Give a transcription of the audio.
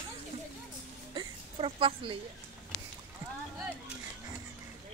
पूरा पास ले।